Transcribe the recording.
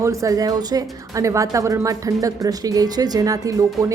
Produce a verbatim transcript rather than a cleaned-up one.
સર્જાયો છે અને વાતાવરણમાં ઠંડક પ્રસરી ગઈ છે, જેનાથી લોકોને.